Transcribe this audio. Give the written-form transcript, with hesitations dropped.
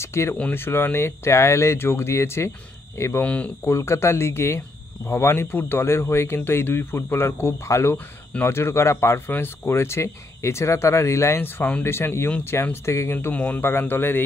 আজকের অনুশীলনে ট্রায়ালে যোগ দিয়েছে এবং কলকাতা লিগে ভবানীপুর দলের হয়ে কিন্তু এই দুই ফুটবলার খুব ভালো নজরকাড়া পারফরমেন্স করেছে। এছাড়া তারা রিলায়েন্স foundation young champs থেকে কিন্তু মোহনবাগান দলের এই